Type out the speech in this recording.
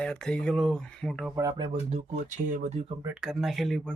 તૈયાર થઈ ગયેલો મોટો, પણ આપણે બંદૂકો છે એ બધું કમ્પ્લીટ કરી નાખેલી. પણ.